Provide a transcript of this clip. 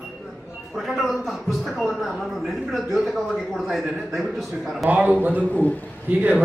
ಪ್ರಕಟವಾದಂತಹ ಪುಸ್ತಕವನ್ನು ನಾನು ನೆನಪಿನ ದ್ಯೋತಕವಾಗಿ ಕೊಡ್ತಾ ಇದ್ದೇನೆ, ದಯವಿಟ್ಟು ಸ್ವೀಕಾರ. ಬಾಳು ಬದುಕು ಹೀಗೆ.